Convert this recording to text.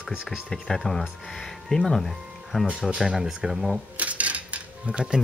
美しくしていきたいと思います。で、今のね、歯の状態なんですけども、向かって